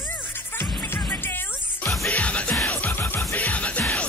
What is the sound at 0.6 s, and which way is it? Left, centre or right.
Music, left.